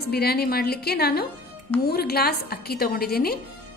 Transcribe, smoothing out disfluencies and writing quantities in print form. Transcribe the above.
ಬಿರಿಯಾನಿ ಮಾಡಲಿಕ್ಕೆ ನಾನು 3 ಗ್ಲಾಸ್ ಅಕ್ಕಿ ತೊಗೊಂಡಿದ್ದೀನಿ.